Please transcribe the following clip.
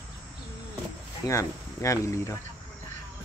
งาม งามอีหลีเนาะ